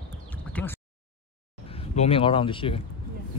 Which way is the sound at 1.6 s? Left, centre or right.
Centre.